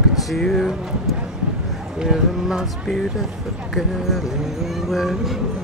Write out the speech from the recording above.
At you, you're the most beautiful girl in the world.